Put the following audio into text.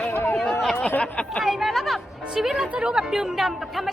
ใส่ไปแล้วแบบชีวิตเราจะดูแบบดื่มด่ำกับธรรม